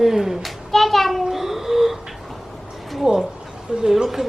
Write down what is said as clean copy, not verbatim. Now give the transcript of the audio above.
짜잔. 우와. 그래서 이렇게.